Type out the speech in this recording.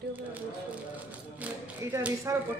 ଏଇଟା ରିସାର।